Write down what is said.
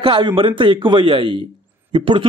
అవి మరింత ఎక్కువయ్యాయి. ఇప్పుడు.